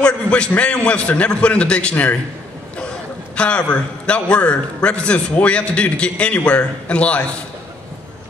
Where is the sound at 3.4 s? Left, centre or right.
Centre.